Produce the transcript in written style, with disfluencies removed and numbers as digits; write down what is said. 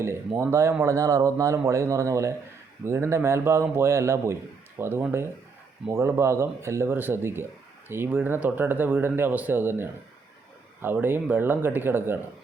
മോന്തായം വളഞ്ഞാൽ 64 വളയും എന്ന് പറഞ്ഞ പോലെ വീടിന്റെ മേൽഭാഗം പോയാൽ എല്ലാം പോയി. അപ്പോൾ അതുകൊണ്ട് മുകൾ ഭാഗം എല്ലാവരും ശ്രദ്ധിക്കുക. ഈ വീടിന് തൊട്ടടുത്ത വീടിന്റെ അവസ്ഥ അത് തന്നെയാണ്. അവിടെയും വെള്ളം കെട്ടിക്കിടക്കുകയാണ്.